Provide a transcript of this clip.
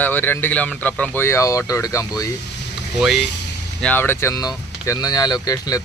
ഒരു 2 കിലോമീറ്റർ അപ്പുറം പോയി ആ ഓട്ടോ എടുക്കാൻ പോയി. ഞാൻ അവിടെ ചെന്നു ഞാൻ ലൊക്കേഷനിൽ.